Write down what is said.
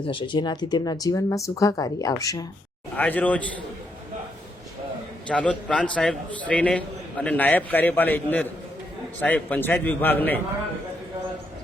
થશે, જેનાથી તેમના જીવનમાં સુખાકારી આવશે. આજરોજ ઝાલોદ પ્રાંત સાહેબ શ્રીને અને નાયબ કાર્યપાલક ઇજનેર સાહેબ પંચાયત વિભાગને.